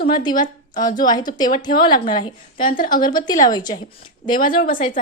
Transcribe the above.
तुम्हाला दिवा जो आहे तो तेवत ठेवावा लागणार आहे. त्यानंतर अगरबत्ती लावायची आहे, देवाजवळ बसायचं.